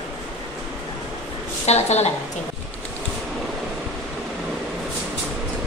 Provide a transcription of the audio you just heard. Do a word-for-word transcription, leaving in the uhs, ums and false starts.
चलो चलो लगा ठीक।